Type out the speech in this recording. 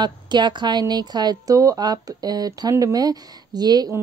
क्या खाए नहीं खाए, तो आप ठंड में ये।